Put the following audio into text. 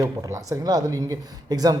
போட்டுடலாம், சரிங்களா? அதில் இங்கே எக்ஸாம்.